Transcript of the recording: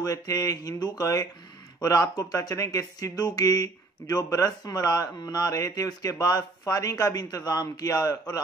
हुए थे हिंदू का। और आपको पता चले कि सिद्धू की जो बरस मना रहे थे उसके बाद फायरिंग का भी इंतजाम किया। और।